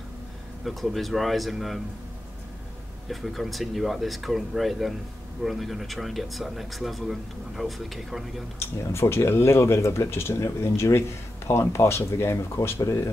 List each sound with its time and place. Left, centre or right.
0.7 s speech: centre
3.1 s speech: centre
8.5 s speech: left